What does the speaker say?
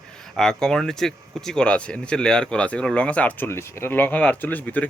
আর কোমরের নিচে কুচি করা আছে, নিচে লেয়ার করা আছে। এগুলো লং আছে 48, এটা লং হবে 48, ভিতরে।